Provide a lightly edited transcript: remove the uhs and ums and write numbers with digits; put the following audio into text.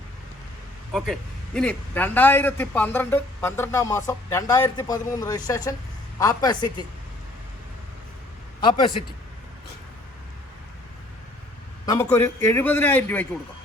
Okay, ഇനി 2012 12-ാം മാസം, 2013 registration, ആപ്പേ city. ആപ്പേ city നമുക്കൊരു 70,000 രൂപയ്ക്ക് കൊടുക്കാം.